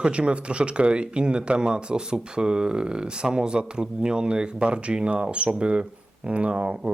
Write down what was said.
Wchodzimy w troszeczkę inny temat z osób samozatrudnionych, bardziej na osoby, na